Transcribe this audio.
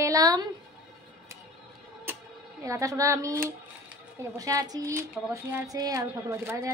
এলাম। রাধা সোনা আমি এই বসে আছি, বাবা শুয়ে আছে, আর ঠাকুর বাড়ি বাইরে।